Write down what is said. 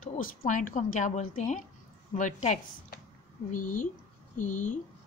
तो उस पॉइंट को हम क्या बोलते हैं? वर्टेक्स। VERTEX।